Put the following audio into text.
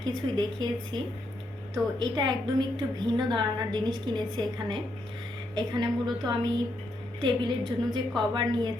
কিছুই দেখিয়েছি। তো এটা একদম একটু ভিন্ন ধরনের জিনিস কিনেছি এখানে। এখানে মূলত আমি টেবিলের জন্য যে কভার নিয়েছি।